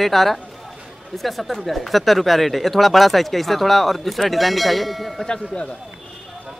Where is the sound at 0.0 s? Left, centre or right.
Centre.